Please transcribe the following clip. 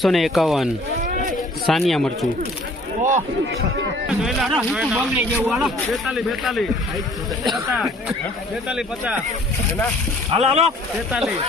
151 સાનિયા મરચું. 42 42 50 42 50. હાલો હાલો 43.